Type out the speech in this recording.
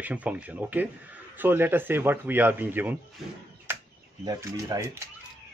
Function. Okay, so let us say what we are being given. Let me write.